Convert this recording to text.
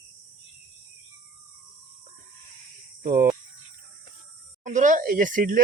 তো বন্ধুরা, এই যে সিডলেস।